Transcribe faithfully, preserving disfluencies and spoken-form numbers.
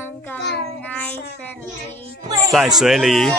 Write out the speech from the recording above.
在水里。